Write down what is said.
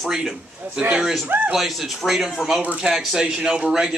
Freedom. That there is a place that's freedom from overtaxation, overregulation.